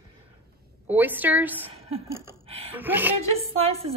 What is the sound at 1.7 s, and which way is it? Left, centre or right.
Speech, centre.